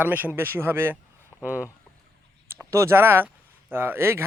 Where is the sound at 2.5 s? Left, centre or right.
Right.